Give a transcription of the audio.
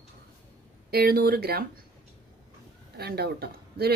700 gram ഉണ്ടാവും കേട്ടോ. ഇതൊരു